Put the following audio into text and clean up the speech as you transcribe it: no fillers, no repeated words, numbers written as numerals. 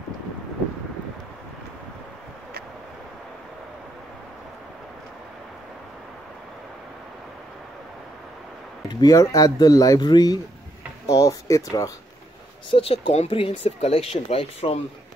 We are at the library of Ithra. Such a comprehensive collection, right from